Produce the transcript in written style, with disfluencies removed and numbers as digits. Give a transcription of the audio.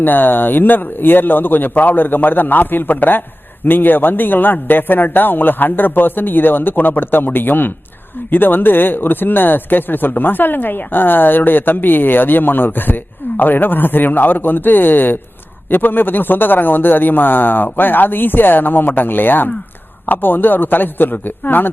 Inner இயரில் வந்து கொஞ்சம் ப்ராப்ளம் இருக்க மாதிரி தான் நான் ஃபீல் பண்ணுறேன். நீங்கள் வந்தீங்கன்னா டெஃபினட்டாக உங்களுக்கு 100% இதை வந்து குணப்படுத்த முடியும். இதை வந்து ஒரு சின்ன கேஸ் ஸ்டடி சொல்லட்டுமா? சொல்லுங்க ஐயா. என்னுடைய தம்பி அதிகமான இருக்காரு. அவர் என்ன பண்ண தெரியும்னா, அவருக்கு வந்துட்டு எப்பவுமே பார்த்தீங்கன்னா சொந்தக்காரங்க வந்து அதிகமாக அது ஈஸியாக நம்ப மாட்டாங்க இல்லையா? அப்போ வந்து அவருக்கு தலை சுத்தல் இருக்கு. நானும்.